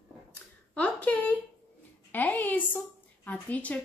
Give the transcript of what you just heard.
Ok, é isso. A teacher.